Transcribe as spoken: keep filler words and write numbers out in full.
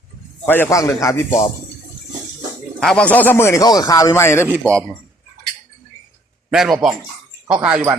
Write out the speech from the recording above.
ไปจะฟังเรื่องข่าวพี่ปอบ หากบางสองสามมือนี่เขาก็ข่าวไปไหมได้พี่ปอบ แม่นบ่ป่อง เขาข่าวอยู่บ้าน